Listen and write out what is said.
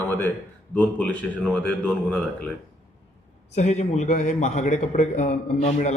मध्ये दोन पोलीस स्टेशनमध्ये दोन गुन्हा दाखल आहेत. सर, हे जे मुलगा आहे, महागडे कपडे न मिळाल्या.